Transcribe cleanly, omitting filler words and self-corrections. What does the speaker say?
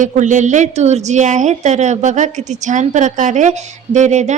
कुडलेले तूर जी आहे, तर बघा किती छान प्रकारे डेरेदार.